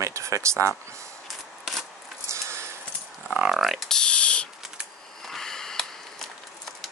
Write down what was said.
To fix that. Alright.